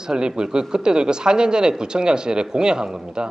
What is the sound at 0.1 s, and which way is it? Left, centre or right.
Speech, right.